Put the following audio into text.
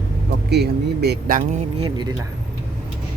ล็อกกี้คันนี้เบรกดังเงียบๆอยู่ดิล่ะ